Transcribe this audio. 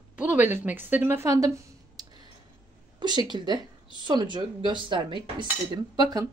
Bunu belirtmek istedim efendim. Bu şekilde sonucu göstermek istedim. Bakın.